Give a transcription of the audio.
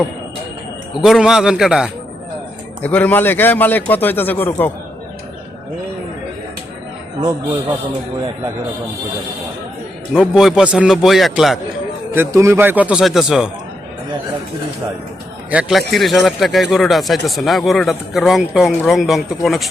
গরু মাহাজন কেটা? এ গরুর মালিক, এ মালিক, কত হইতাছে গরু কও? 90, 95, 1 লাখ এরকম। 90, 95, 1 লাখ। তে তুমি ভাই কত চাইতেছ? আমি 1 লাখ 30 চাই। 1,30,000 টাকায় গরুটা চাইতেছ না? গরুটা তো রং টং রং ডং তো অনেক।